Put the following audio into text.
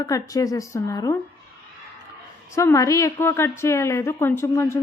Cut చేసేస్తున్నారు. So మరీ ఎక్కువ కట్ చేయలేదు, కొంచెం కొంచెం.